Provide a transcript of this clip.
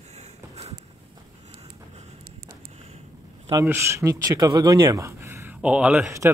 Tam już nic ciekawego nie ma. O, ale teraz.